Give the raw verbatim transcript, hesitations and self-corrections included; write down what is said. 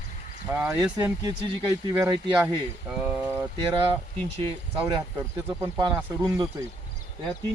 S N केची जी काही ती व्हेरायटी आहे तेरा तीनशे चौऱ्याहत्तर, त्याचं पण पान असं रुंदच आहे. या तीन.